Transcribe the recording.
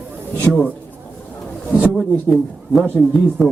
Що сьогоднішнім нашим дійством.